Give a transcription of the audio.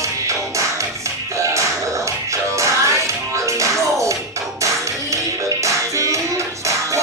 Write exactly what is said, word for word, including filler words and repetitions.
Five, four, three, two,